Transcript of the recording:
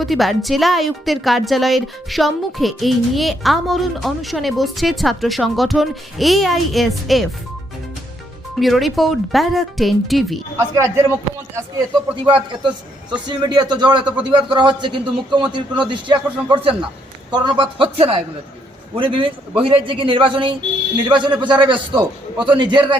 বৃহস্পতিবার জেলা আয়ুক্তের কার্যালয়ের সম্মুখে এই নিয়ে আমরণ অনশনে বসছে ছাত্র সংগঠন AISF। Bureau report, Barrack 10 TV. আজকে রাজ্যের মুখ্যমন্ত্রী, আজকে এত প্রতিবাদ, এত সোশ্যাল মিডিয়া, এত ঝড়, এত প্রতিবাদ করা হচ্ছে, কিন্তু মুখ্যমন্ত্রীর কোনো দৃষ্টি আকর্ষণ করছেন না, কর্ণপাত হচ্ছে না এগুলো। উনি বিভিন্ন বহিরাজ্যে গিয়ে নির্বাচনী প্রচারে ব্যস্ত, অত নিজের।